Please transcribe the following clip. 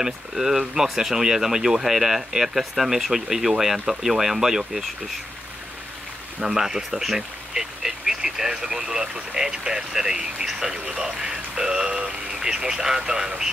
Maximálisan úgy érzem, hogy jó helyre érkeztem, és hogy jó helyen vagyok, és nem változtatnék. Egy picit ehhez a gondolathoz egy perc erejéig visszanyúlva, és most általános.